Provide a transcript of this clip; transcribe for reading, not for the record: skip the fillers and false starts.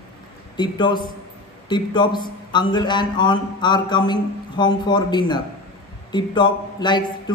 Tiptop's uncle and aunt are coming home for dinner. Tip Top likes to